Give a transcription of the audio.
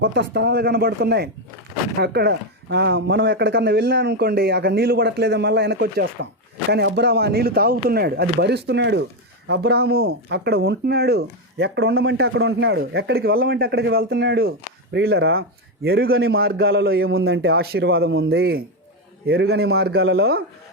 కొత్త స్థలాలు కనబడుతున్నాయి. అక్కడ మనం ఎక్కడికన్నా వెళ్ళినా అనుకోండి, అక్కడ నీళ్లు పడట్లేదు, మళ్ళీ వెనక్కి వచ్చేస్తాం. కానీ అబ్రాము ఆ నీళ్లు తాగుతున్నాడు, అది భరిస్తున్నాడు. అబ్రాము అక్కడ ఉంటున్నాడు, ఎక్కడ ఉండమంటే అక్కడ ఉంటున్నాడు, ఎక్కడికి వెళ్ళమంటే అక్కడికి వెళ్తున్నాడు. ప్రియులరా, ఎరుగని మార్గాలలో ఏముందంటే ఆశీర్వాదం ఉంది. ఎరుగని మార్గాలలో.